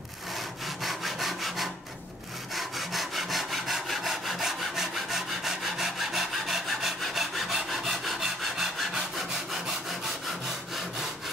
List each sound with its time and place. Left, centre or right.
0.8 s wood: centre
2.5 s sawing: centre